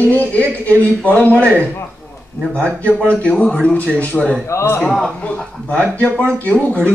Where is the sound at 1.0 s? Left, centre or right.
Left.